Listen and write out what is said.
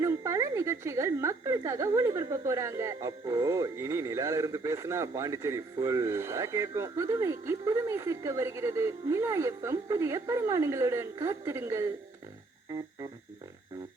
இன்னும் பல நிகழ்ச்சிகள் மக்களுக்காக ஒளிபரப்ப போறாங்க. அப்போ இனி நிலால இருந்து பேசுனா பாண்டிச்சேரி ஃபுல்லா கேக்கும். புதுவைக்கு புதுமை சேர்க்க வருகிறது நிலா எஃப்எம் புதிய பரிமாணங்களுடன். காத்திருங்கள்.